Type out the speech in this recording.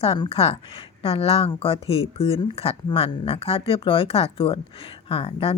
นๆค่ะ ด้านล่างก็เทพื้นขัดมันนะคะ เรียบร้อยค่ะ ส่วน ด้าน